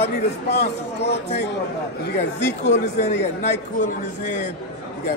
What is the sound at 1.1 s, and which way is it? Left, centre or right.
Speech, left.